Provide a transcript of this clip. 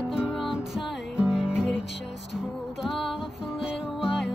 The wrong time. Could it just hold off a little while?